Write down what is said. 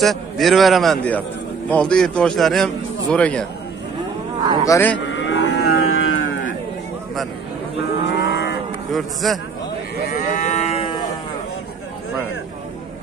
Berib beraman deyapti. Molni e'tiborlari ham zo'r ekan. Buni qarang. Mana. Ko'rdingiz? Mana.